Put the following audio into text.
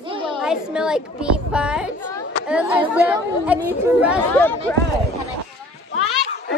I smell like beef farts. And I smell express. What?